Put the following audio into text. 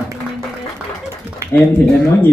Em thì em nói nhiều.